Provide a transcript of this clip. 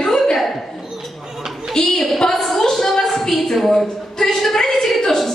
Любят и послушно воспитывают. То есть, чтобы родители тоже.